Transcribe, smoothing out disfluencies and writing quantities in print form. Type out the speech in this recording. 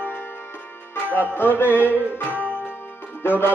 কাতরে জোড়া।